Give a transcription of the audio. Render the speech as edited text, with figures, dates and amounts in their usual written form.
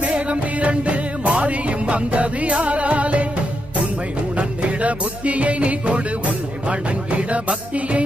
மேகம் திரண்டு மாறியும் வந்தது யாராலே? உண்மை உணர்ந்திட புத்தியை நீ கொடு, உன்னை வணங்கிட பக்தியை.